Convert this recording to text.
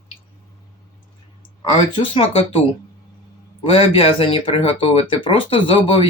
А оцю смакоту ви обязані приготувати, просто зобов'язані.